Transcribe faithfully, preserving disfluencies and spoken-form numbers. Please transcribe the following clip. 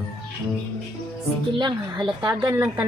Sige lang, halatagan lang.